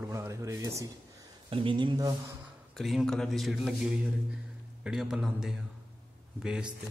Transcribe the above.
بنا رہے اورے وی اسیں۔ ایلومینیم دا کریم کلر دی شیٹ لگی ہوئی ہے جیہڑی آپاں لاؤندے آ بیس تے۔